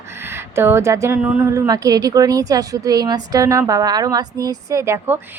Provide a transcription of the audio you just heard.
তো যার জন্য নুন হলুদ মাখিয়ে রেডি করে নিয়েছি। আর শুধু এই মাছটাও না, বাবা আরও মাছ নিয়ে এসেছে। দেখো।